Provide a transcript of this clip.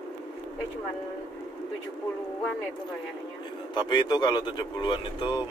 Ya cuman 70-an itu kayaknya. Ya, tapi itu kalau 70-an itu.